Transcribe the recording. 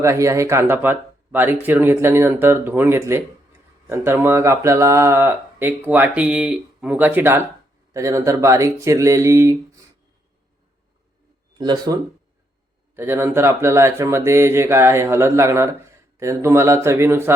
बघा, ही आहे कांदापात, बारीक चिरून घेतले आणि नंतर धुवून घेतले. नंतर मग आपल्याला एक वाटी मुगाची डाळ, त्याच्यानंतर बारीक चिरलेली लसूण, त्याच्यानंतर आपल्याला याच्यामध्ये जे काय आहे हळद लागणार, त्याच्यानंतर तुम्हाला चवीनुसार.